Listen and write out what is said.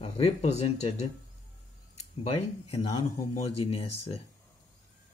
Represented by a non-homogeneous.